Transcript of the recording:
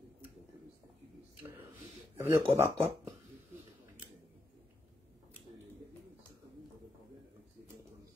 Avec le quoi.